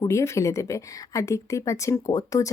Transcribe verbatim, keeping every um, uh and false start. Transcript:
কুড়িয়ে ফেলে দেবে। আর দেখতেই পাচ্ছেন কত।